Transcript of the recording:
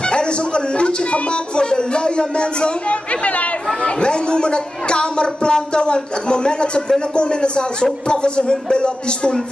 Er is ook een liedje gemaakt voor de luie mensen. Wij noemen het kamerplanten, want het moment dat ze binnenkomen in de zaal, zo ploffen ze hun billen op die stoel.